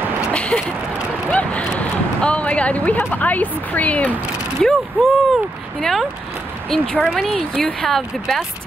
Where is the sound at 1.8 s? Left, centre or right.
Left.